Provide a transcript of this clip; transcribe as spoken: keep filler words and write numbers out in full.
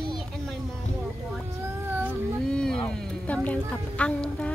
And my mom were watching. Tâm đang tập ăn đó.